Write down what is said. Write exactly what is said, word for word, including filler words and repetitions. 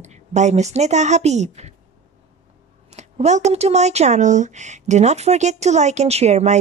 by Miss Nida Habib. Welcome to my channel. Do not forget to like and share my